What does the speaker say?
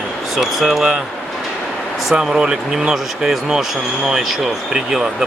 Все целое. Сам ролик немножечко изношен, но еще в пределах.